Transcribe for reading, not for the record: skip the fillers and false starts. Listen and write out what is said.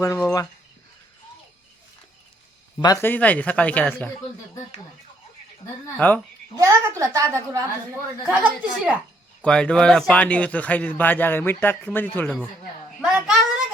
पण बाबा, भात कधी जायचे? सकाळी केलास का? हो. देवा का तुला ताजा करून आपल्याला? खा गपची शिळा. काय डोळ्याला पाणी होतं, खायली भाज्या काय मीठ टाक मध्ये थोडं मग. मला काय झालं?